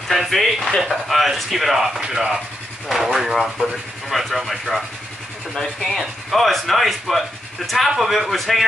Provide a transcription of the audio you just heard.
10 feet? Yeah. Just keep it off. Keep it off. I don't know where you want to put it. I'm gonna throw it in my truck. It's a nice can. Oh, it's nice, but the top of it was hanging.